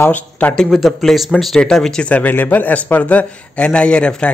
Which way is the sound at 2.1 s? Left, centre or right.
Left.